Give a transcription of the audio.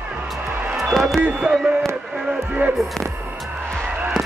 Kabisa man, energy.